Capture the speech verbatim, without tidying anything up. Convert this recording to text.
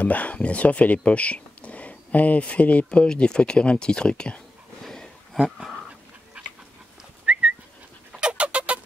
Ah bah, bien sûr, fait les poches. Elle fait les poches, des fois qu'il y aura un petit truc. Hein.